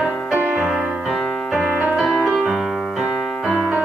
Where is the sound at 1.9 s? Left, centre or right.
Centre.